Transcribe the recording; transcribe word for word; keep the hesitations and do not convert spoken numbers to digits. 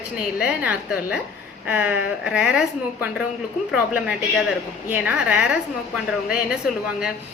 பிரச்சனை இல்லைன்னு அர்த்தம் இல்லை. ரேராக ஸ்மோக் பண்ணுறவங்களுக்கும் ப்ராப்ளமேட்டிக்காக தான் இருக்கும். ஏன்னா ரேராக ஸ்மோக் பண்ணுறவங்க என்ன சொல்லுவாங்க?